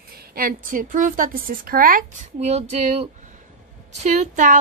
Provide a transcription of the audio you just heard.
And to prove that this is correct, we'll do 2,000.